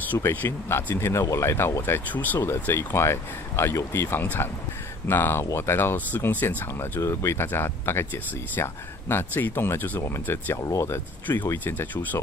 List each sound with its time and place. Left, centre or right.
0.1 s speech: left
9.1 s speech: left
10.6 s speech: left
11.5 s speech: left